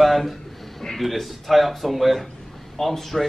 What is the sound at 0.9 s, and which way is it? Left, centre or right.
Speech, centre.